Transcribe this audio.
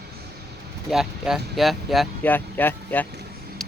Gel gel gel gel gel gel gel.